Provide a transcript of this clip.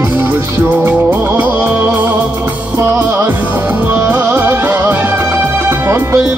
والشوق ما عارف أحواله. حبي.